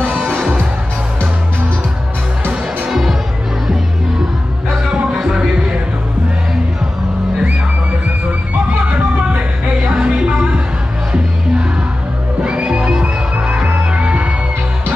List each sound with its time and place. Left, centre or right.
2.9 s music: centre
4.6 s music: centre
9.8 s music: right
12.4 s music: right